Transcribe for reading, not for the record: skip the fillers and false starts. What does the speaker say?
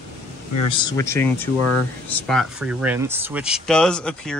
We are switching to our spot-free rinse, which does appear